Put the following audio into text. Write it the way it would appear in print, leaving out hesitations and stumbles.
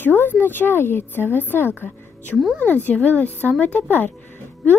Що означає ця веселка? Чому вона з'явилась саме тепер?